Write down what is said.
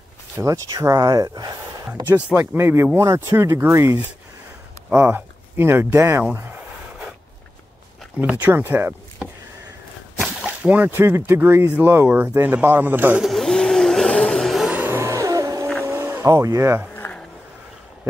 So let's try it just like maybe 1 or 2 degrees, you know, down with the trim tab. 1 or 2 degrees lower than the bottom of the boat. Oh yeah.